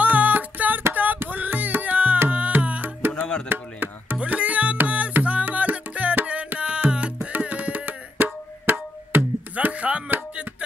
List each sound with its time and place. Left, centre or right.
0.0 s music: right
3.4 s chop: right
4.2 s music: right
9.7 s music: right